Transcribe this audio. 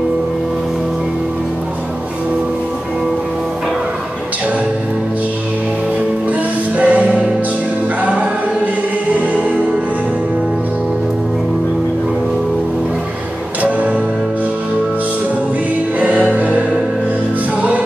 Touch the flame to our lips. Touch so we never forget.